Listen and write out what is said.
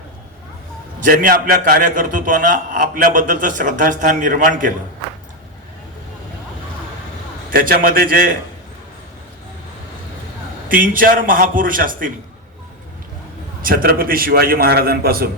ज्यांनी आपल्या कार्यकर्तृत्वानं आपल्याबद्दलचं श्रद्धास्थान निर्माण केलं, त्याच्यामध्ये जे 3-4 महापुरुष असतील छत्रपती शिवाजी महाराजांपासून.